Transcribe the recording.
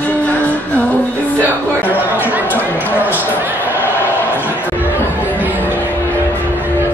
They're like, okay, we're done. We're doing other stuff.